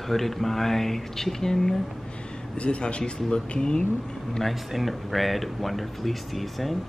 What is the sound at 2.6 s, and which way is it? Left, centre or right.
Speech, left.